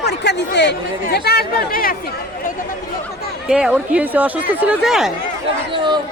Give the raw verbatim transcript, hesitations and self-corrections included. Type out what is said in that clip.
পরীক্ষা দিছে, যেটা আসবে ওটাই আছে। কে ওর কি হয়েছে? অসুস্থ ছিল যে?